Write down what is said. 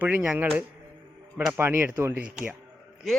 ഇപ്പോഴും ഞങ്ങൾ ഇവിടെ പണിയെടുത്തുകൊണ്ടിരിക്കുക.